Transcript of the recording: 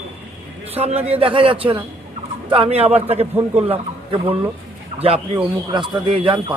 সামনে দিয়ে দেখা যাচ্ছে না। তা আমি আবার তাকে ফোন করলাম, কে বললো যে আপনি অমুক রাস্তা দিয়ে যান।